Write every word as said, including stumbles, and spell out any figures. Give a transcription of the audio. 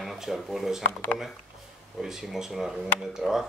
Noche al pueblo de Santo Tomé. Hoy hicimos una reunión de trabajo.